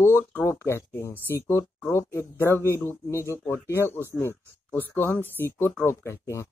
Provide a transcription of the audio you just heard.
सीकोट्रोप कहते हैं। सीकोट्रोप एक द्रव्य रूप में जो होती है उसमें उसको हम सीकोट्रोप कहते हैं।